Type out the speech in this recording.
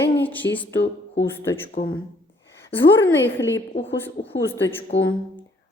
Чисту хусточку. Згорни хліб у хусточку.